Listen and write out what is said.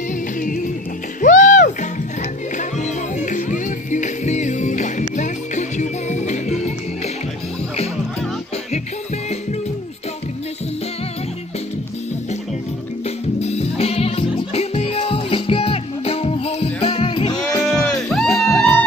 Woo!